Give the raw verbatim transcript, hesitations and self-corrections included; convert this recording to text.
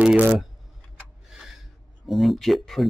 uh, an inkjet print.